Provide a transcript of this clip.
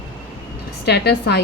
Status I.